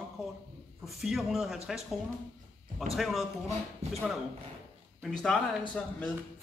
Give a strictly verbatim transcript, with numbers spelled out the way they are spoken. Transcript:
Kort på fire hundrede og halvtreds kroner og tre hundrede kroner, hvis man er ung. Men vi starter altså med.